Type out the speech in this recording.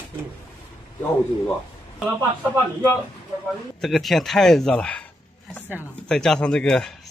嗯，要就是吧。这个天太热了，太晒了，再加上这个。